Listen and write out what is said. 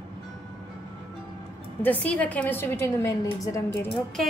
See the chemistry between the main leads that I'm getting, okay?